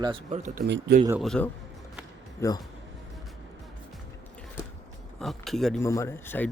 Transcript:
Glass ઉપર, તો તમે જોઈ શકો છો. જો, આખી ગાડીમાં મારે સાઈડ.